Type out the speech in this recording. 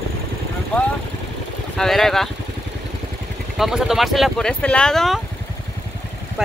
A ver, ahí va. Vamos a tomársela por este lado.